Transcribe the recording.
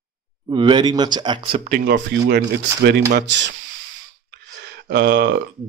very much accepting of you, and it's very much